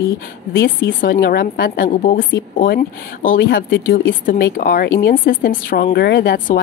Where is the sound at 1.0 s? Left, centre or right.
Left.